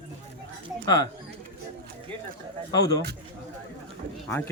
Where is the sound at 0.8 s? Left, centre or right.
Centre.